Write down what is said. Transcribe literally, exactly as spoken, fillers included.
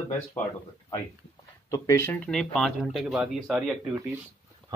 Best part of it. आइए, तो patient ने पाँच घंटे के बाद ये सारी एक्टिविटीज़।